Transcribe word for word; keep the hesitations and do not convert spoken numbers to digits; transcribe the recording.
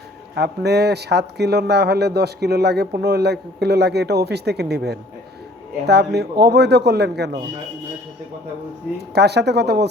আপনি সাত কিলো না হলে দশ কিলো লাগে, পনেরো কিলো লাগে, এটা অফিস থেকে নেবেন। তা আপনি অবৈধ করলেন কেন? উনার সাথে কথা বলছি। কার সাথে কথা বলছেন?